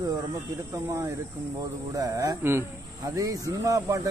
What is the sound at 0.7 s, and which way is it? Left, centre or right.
Speech, right.